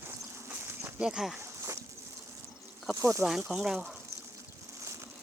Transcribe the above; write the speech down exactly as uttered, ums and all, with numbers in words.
เนี่ยค่ะ ข้าวโพดหวานของเรา